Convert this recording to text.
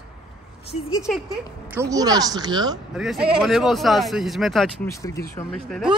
Çizgi çektik. Çok uğraştık ya. Arkadaşlar, voleybol sahası hizmete açılmıştır. Giriş 15 TL.